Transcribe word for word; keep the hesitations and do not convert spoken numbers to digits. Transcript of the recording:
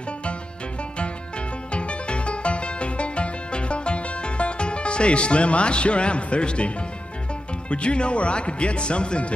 Say, Slim, I sure am thirsty. Would you know where I could get something to